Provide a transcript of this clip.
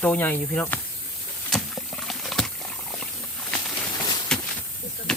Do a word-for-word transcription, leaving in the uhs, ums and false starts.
โตใหญ่อยู่พี่น้อง